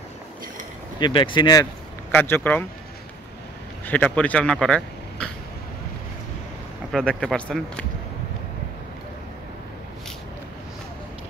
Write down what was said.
যে ভ্যাকসিনের কার্যক্রম সেটা পরিচালনা করে, আপনারা দেখতে পাচ্ছেন।